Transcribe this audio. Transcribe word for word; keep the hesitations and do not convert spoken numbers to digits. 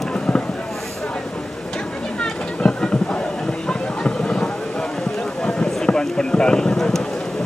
अस्सी पंज पंताली।